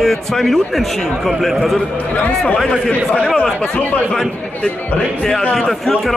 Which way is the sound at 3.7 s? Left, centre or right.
Left.